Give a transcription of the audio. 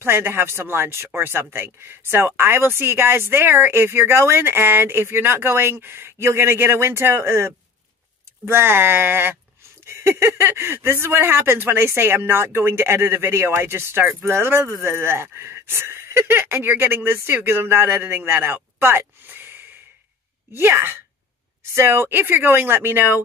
plan to have some lunch or something. So I will see you guys there if you're going, and if you're not going, you're going to get a Winto. Blah. This is what happens when I say I'm not going to edit a video. I just start blah, blah, blah, blah, blah. And you're getting this too, because I'm not editing that out. But yeah. So if you're going, let me know.